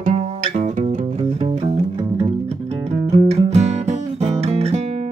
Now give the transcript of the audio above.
(no speech)